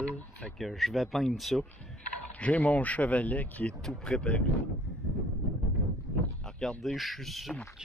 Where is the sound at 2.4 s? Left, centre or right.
Left.